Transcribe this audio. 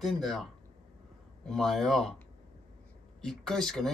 てんだよ。お前よ。一回しかね。